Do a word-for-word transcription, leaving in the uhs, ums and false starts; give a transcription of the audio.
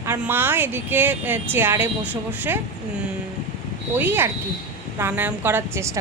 আর মা এদিকে চেয়ারে বসে বসে ওই আর কি প্রাণায়াম করার চেষ্টা।